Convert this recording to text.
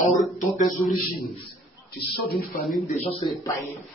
Tes origines, tu sors d'une famille où des gens sont les païens.